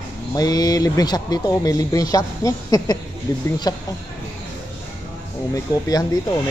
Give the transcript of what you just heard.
May libreng shot dito, oh. May libreng shot niya. Libreng shot ah. Oh, may kopyahan dito, oh.